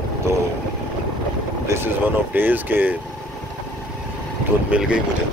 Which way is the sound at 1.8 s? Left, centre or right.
Right.